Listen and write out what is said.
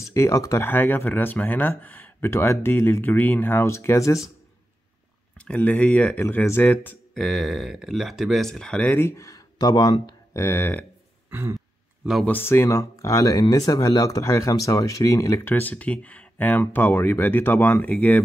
إيه أكتر حاجة في الرسمة هنا بتؤدي لل greenhouse gases، اللي هي الغازات الاحتباس الحراري؟ طبعا لو بصينا على النسب هنلاقي أكتر حاجة 25 electricity and power، يبقى دي طبعا إجابة.